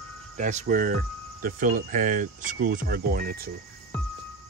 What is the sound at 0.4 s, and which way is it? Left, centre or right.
Speech, right.